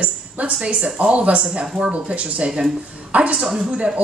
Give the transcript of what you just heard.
Let's face it, all of us have had horrible pictures taken. I just don't know who that